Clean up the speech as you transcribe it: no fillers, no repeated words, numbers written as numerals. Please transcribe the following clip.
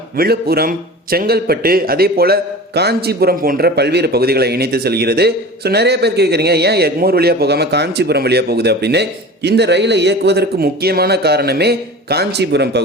விழுப்புரம், செங்கல்பட்டு, அதே போல காஞ்சிபுரம் போன்ற பல்வேறு பகுதிகளை இணைத்து செல்கிறது. ஸோ நிறைய பேர் கேட்குறீங்க, ஏன் எக்மோர் வழியாக போகாமல் காஞ்சிபுரம் வழியாக போகுது அப்படின்னு. இந்த ரயிலை இயக்குவதற்கு முக்கியமான காரணமே காஞ்சிபுரம்.